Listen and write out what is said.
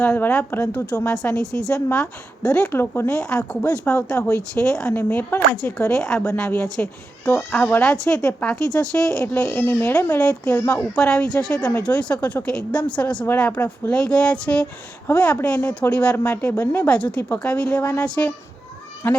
વડા, પરંતુ ચોમાસાની સિઝનમાં દરેક લોકોને આ ખૂબ જ ભાવતા હોય છે અને મેં પણ આજે ઘરે આ બનાવ્યા છે. તો આ વડા છે તે પાકી જશે એટલે એની મેળે મેળે તેલમાં ઉપર આવી જશે. તમે જોઈ શકો છો કે એકદમ સરસ વડા આપણા ફૂલાઈ ગયા છે. હવે આપણે એને થોડીવાર માટે બંને બાજુથી પકાવી લેવાના છે અને